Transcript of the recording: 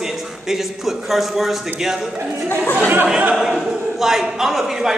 They just put curse words together. Like, I don't know if anybody